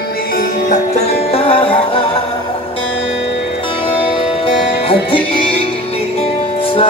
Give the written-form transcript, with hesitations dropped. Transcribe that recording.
Ini tak tertahan, hati ini.